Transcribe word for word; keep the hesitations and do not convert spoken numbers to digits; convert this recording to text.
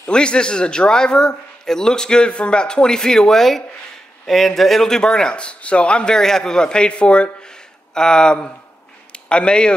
At least this is a driver. It looks good from about twenty feet away, and uh, it'll do burnouts. So I'm very happy with what I paid for it. Um, I may have